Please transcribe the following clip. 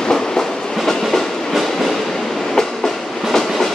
(no speech)